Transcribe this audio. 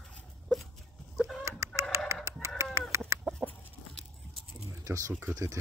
Cov xu kawg tiag tiag.